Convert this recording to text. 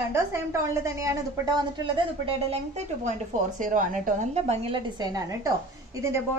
കണ്ടോ, സെയിം ടോണിൽ തന്നെയാണ് ദുപ്പട്ട വന്നിട്ടുള്ളത്. ദുപ്പട്ടയുടെ ലെങ്ത് 2.40 ആണ് കേട്ടോ. നല്ല ഭംഗിയുള്ള ഡിസൈൻ ആണ് കേട്ടോ. ഇതിന്റെ.